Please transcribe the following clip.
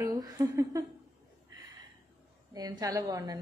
నేను చాలా బాగున్నాను.